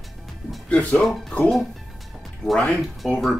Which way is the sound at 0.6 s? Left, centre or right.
Centre.